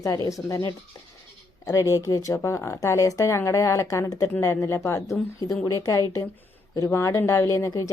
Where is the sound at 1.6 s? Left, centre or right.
Left.